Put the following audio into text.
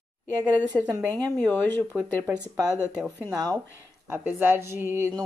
E agradecer também a Miojo por ter participado até o final, apesar de não